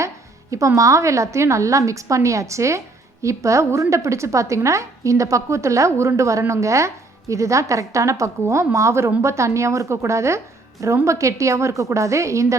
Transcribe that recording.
இப்போ மாவு எல்லாத்தையும் நல்லா மிக்ஸ் பண்ணியாச்சு. இப்போ உருண்டை பிடிச்சி பார்த்திங்கன்னா இந்த பக்குவத்தில் உருண்டு வரணுங்க. இதுதான் கரெக்டான பக்குவம். மாவு ரொம்ப தண்ணியாகவும் இருக்கக்கூடாது, ரொம்ப கெட்டியாகவும் இருக்கக்கூடாது. இந்த